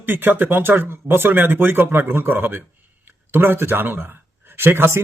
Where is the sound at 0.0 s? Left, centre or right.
Right.